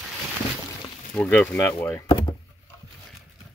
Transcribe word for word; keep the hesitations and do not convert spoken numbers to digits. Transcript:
We'll go from that way.